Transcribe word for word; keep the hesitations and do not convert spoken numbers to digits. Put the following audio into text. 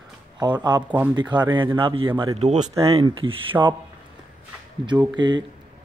और आपको हम दिखा रहे हैं जनाब, ये हमारे दोस्त हैं, इनकी शॉप जो कि।